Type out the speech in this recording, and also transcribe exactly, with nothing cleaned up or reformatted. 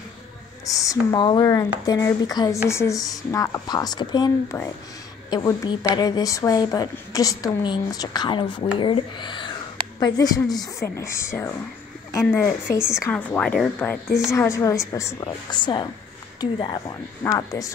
Smaller and thinner because this is not a Posca pen, but it would be better this way, but just the wings are kind of weird. But this one is finished, so, and the face is kind of wider, but this is how it's really supposed to look, so do that one, not this.